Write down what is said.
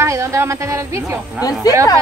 ¿Y dónde va a mantener el vicio? No, claro.